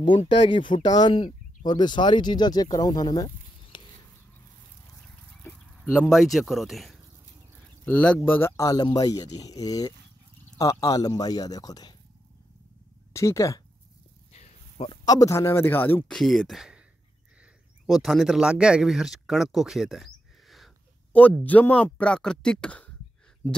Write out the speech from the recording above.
बूंटे की फुटान और भी सारी चीज़ें चेक कराऊँ थाने मैं। लंबाई चेक करो थे, लगभग आ लंबाई है जी, ये आ लंबाई आ देखो थे, ठीक है। और अब थाने मैं दिखा दूँ खेत, वो थाने तरह लाग गया है कि भी हर कणक को खेत है, वो जमा प्राकृतिक।